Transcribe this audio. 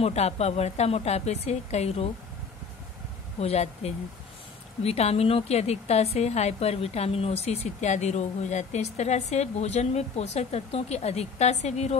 मोटापा, बढ़ता मोटापे से कई रोग हो जाते हैं। विटामिनों की अधिकता से हाइपर विटामिनोसिस इत्यादि रोग हो जाते हैं। इस तरह से भोजन में पोषक तत्वों की अधिकता से भी रोग।